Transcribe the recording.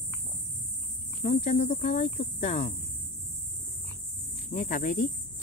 のんちゃん喉乾いとったん。ね、食べり。